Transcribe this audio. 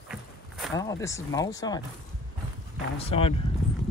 Oh, this is Moleside. Moleside.